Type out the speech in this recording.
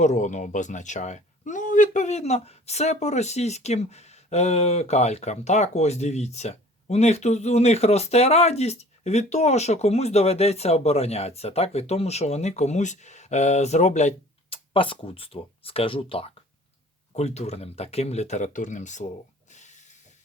Оборону обозначає. Ну, відповідно, все по російським калькам. Так, ось дивіться. У них росте радість від того, що комусь доведеться оборонятися, так, від того, що вони комусь зроблять паскудство, скажу так, культурним таким літературним словом.